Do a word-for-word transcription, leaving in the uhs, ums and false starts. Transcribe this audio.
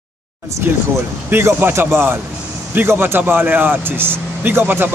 Skill Cole. Big up Atabal. Big up Atabal artist. Big up Atabal.